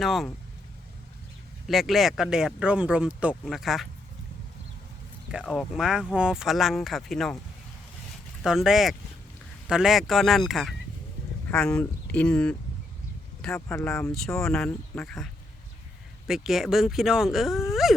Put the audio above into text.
น้อง แรกๆก็แดดร่มลมตกนะคะ ก็ออกมาฮอฝรั่งค่ะพี่น้อง ตอนแรกก็นั่นค่ะ ทางอินทผลัมช่อนั้นนะคะ ไปแกะเบิ้งพี่น้องเอ้ย